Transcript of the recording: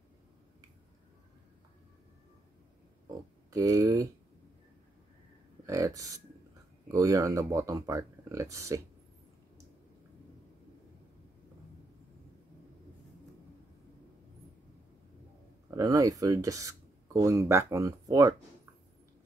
Okay, let's go here on the bottom part and let's see. I don't know if we're just going back and forth.